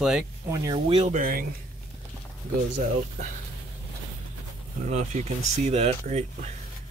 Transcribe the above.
Like when your wheel bearing goes out. I don't know if you can see that right.